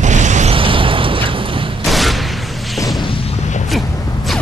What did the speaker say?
(no speech)